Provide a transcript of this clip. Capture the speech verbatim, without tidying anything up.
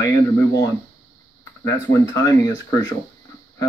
Land or move on. That's when timing is crucial.